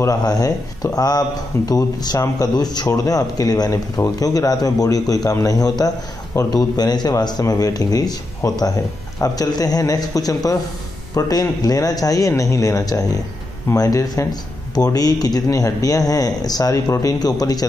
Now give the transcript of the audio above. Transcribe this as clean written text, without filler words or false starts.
रहा है तो आप दूध, शाम का दूध छोड़ दें, आपके लिए बेनिफिट होगा, क्योंकि रात में बॉडी कोई काम नहीं होता और दूध पीने से वास्तव में वेट इंक्रीज होता है। अब चलते हैं नेक्स्ट क्वेश्चन पर, प्रोटीन लेना चाहिए नहीं लेना चाहिए? My dear friends, body की जितनी हड्डियां हैं सारी प्रोटीन के ऊपर ही चल।